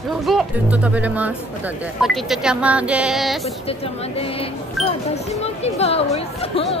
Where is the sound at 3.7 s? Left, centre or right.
Centre.